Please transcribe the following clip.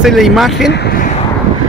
Esta es la imagen.